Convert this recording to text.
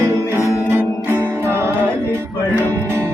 ആലിപ്പഴം.